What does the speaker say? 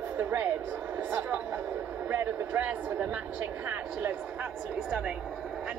The red, the strong red of the dress with a matching hat. She looks absolutely stunning. And